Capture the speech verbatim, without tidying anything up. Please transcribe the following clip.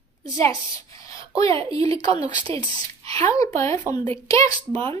Zes. Oh ja, jullie kan nog steeds helpen van de kerstman.